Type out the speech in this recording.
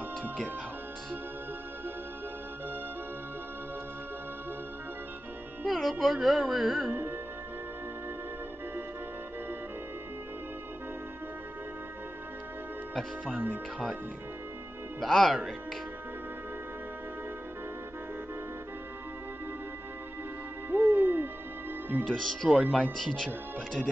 To get out. Where the fuck are we? I finally caught you. Varric. Woo! You destroyed my teacher, but today.